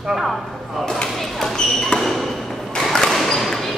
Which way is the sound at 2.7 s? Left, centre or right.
Centre.